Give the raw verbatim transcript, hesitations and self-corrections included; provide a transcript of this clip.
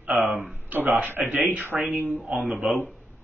Um, oh gosh, a day training on the boat.